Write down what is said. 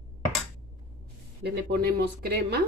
Le ponemos crema.